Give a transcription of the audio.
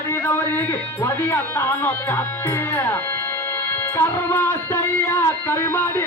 ಮಾಡಿದವರಿಗೆ ಒದಿಯ ತಾನು ಕತ್ತಿ. ಕರ್ವಾಸಯ್ಯ ಕವಿ ಮಾಡಿ.